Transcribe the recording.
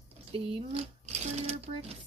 theme for your bricks.